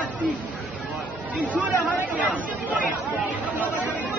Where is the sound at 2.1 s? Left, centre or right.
Right.